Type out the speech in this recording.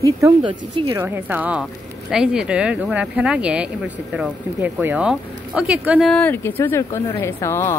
뒷등도 찌찌기로 해서 사이즈를 누구나 편하게 입을 수 있도록 준비했고요. 어깨끈은 이렇게 조절끈으로 해서